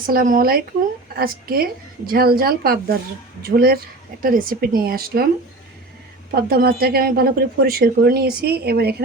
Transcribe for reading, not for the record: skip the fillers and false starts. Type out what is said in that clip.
আসসালামু আলাইকুম। আজকে ঝাল ঝাল পাবদার ঝোলের একটা রেসিপি নিয়ে আসলাম। পাবদা মাছটাকে আমি ভালো করে পরিষ্কার করে নিয়েছি। এবার এখানে